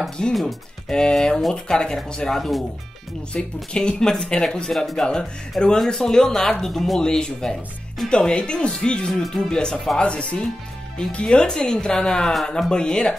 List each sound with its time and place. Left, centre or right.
0.3 s speech: centre
0.8 s speech: centre
2.3 s speech: centre
3.3 s speech: left
4.6 s speech: centre
4.9 s speech: centre
7.0 s speech: centre
9.1 s speech: centre
9.5 s speech: centre